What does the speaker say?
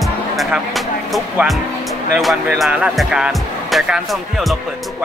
นะครับทุกวันในวันเวลาราชการแต่การท่องเที่ยวเราเปิดทุกวัน